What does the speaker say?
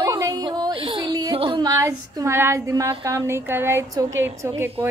नहीं हो इसीलिए तुम्हारा आज दिमाग काम नहीं कर रहा है। It's okay, it's okay, कोई।